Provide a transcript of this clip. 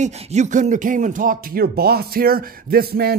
You couldn't have came and talked to your boss here? This man.